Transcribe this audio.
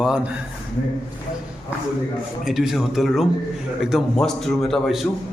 এইটো হৈছে hotel room, একদম মস্ত ৰুম এটা পাইছোঁ।